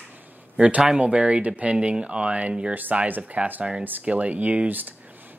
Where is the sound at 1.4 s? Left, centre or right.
Right.